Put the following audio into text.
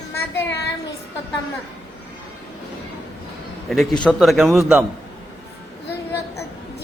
মাদের আর মিস করতাম না। এটা কি সত্যটা কেমন বুঝলাম?